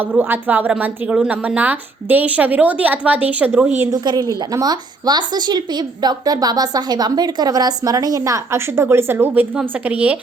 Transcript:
ಅವರು ಅಥವಾ ಅವರ ಮಂತ್ರಿಗಳು ನಮ್ಮನ್ನ ದೇಶ ವಿರೋಧಿ ಅಥವಾ ದೇಶದ್ರೋಹಿ ಎಂದು ಕರೆಯಲಿಲ್ಲ. ನಮ್ಮ ವಾಸ್ತುಶಿಲ್ಪಿ ಡಾಕ್ಟರ್ ಬಾಬಾ ಸಾಹೇಬ್ ಅಂಬೇಡ್ಕರ್ ಅವರ ಸ್ಮರಣೆಯನ್ನ ಅಶುದ್ಧಗೊಳಿಸಲು ವಿಧ್ವಂಸಕರಿಗೆ.